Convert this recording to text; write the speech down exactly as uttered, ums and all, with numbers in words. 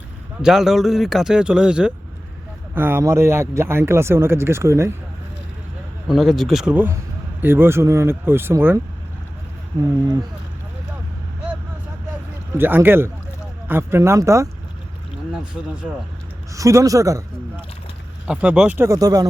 জালটা অলরেডি কাছে চলে এসেছে। আমার এই এক যে আঙ্কেল আছে, ওনাকে জিজ্ঞেস করি নাই, ওনাকে জিজ্ঞেস করবো। এই বয়সে উনি অনেক পরিশ্রম করেন। উম, যে আঙ্কেল, আপনার নামটা? আমার নাম সুধন সরকার। সুধন সরকার। আপনার বয়সটা কত হবে?